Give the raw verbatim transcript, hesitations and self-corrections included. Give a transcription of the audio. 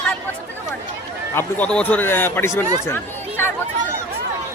সাত বছর থেকে করে। আপনি কত বছর পার্টিসিপেট করছেন? চার বছর থেকে।